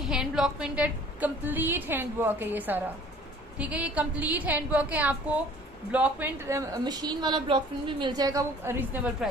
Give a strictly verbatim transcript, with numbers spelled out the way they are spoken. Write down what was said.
Hand block print है, complete hand work है ये सारा, ठीक है। ये complete hand work है, आपको block print machine वाला ब्लॉक प्रिंट भी मिल जाएगा, वो रीजनेबल प्राइस।